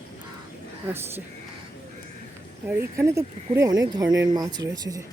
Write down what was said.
আসছে। আর এখানে তো পুকুরে অনেক ধরনের মাছ রয়েছে যে।